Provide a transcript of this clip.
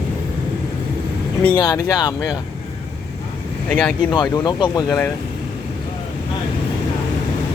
มีงานที่ชะอำไหมเหรอ ไองานกินหอยดูนกตกหมึกอะไรนะ